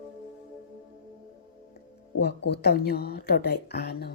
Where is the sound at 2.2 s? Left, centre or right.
Left.